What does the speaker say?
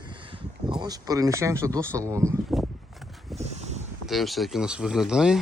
А ось переміщаємося до салону. Дивимося, як він у нас виглядає.